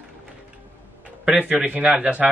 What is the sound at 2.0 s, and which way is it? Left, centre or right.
Speech, right.